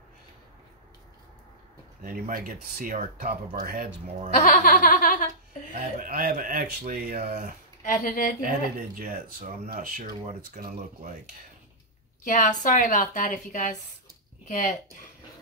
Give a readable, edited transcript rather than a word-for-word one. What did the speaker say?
And you might get to see our top of our heads more. I haven't actually edited yet, so I'm not sure what it's going to look like. Yeah, sorry about that if you guys get